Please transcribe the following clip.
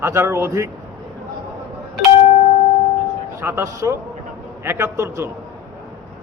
হাজারের অধিক 2771 জন।